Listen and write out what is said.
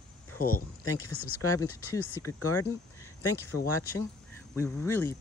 Pull. Thank you for subscribing to Too's Secret Garden. Thank you for watching. We really